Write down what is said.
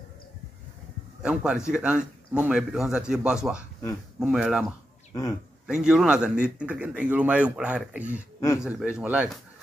'Yan kwanaki kaɗan mamma ya biɗo hanza ta yi basuwa. Mamma ya rama. Dan gero na zanne, in ka ga dan gero ma yayin kula da ƙarfi. Celebration wallahi.